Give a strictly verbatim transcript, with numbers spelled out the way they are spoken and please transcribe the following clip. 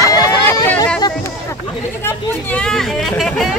Kita punya.